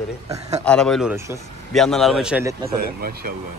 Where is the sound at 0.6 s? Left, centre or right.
Centre.